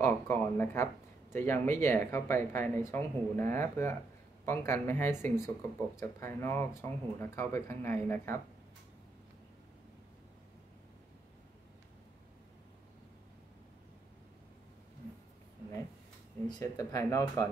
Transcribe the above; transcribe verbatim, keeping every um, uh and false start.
ออกก่อนนะครับ จะยังไม่แหย่เข้าไปภายในช่องหูนะ เพื่อป้องกันไม่ให้สิ่งสกปรกจากภายนอกช่องหูนะเข้าไปข้างในนะครับ เห็นไหม นี่เช็ดแต่ภายนอกก่อน